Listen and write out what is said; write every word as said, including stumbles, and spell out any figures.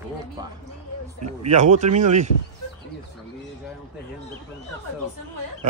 Opa! E a rua termina ali. Isso, ali já é um terreno de plantação.